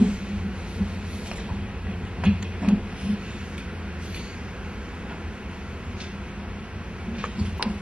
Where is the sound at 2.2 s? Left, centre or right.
Right.